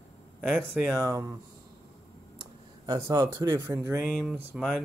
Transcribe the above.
Actually, I saw two different dreams. My